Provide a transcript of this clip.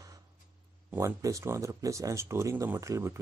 one place to another place and storing the material between.